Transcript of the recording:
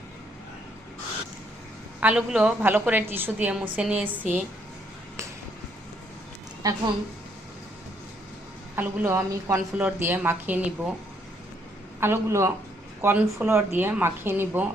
আলুগুলো ভালো করে টিস্যু দিয়ে মুছে নিয়েছি। এখন আলুগুলো আমি কর্নফ্লাওয়ার দিয়ে মাখিয়ে নিব। আলুগুলো কর্নফ্লাওয়ার দিয়ে মাখিয়ে নিব।